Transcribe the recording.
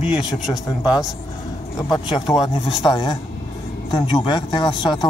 Bije się przez ten pas. Zobaczcie, jak to ładnie wystaje. Ten dziubek. Teraz trzeba to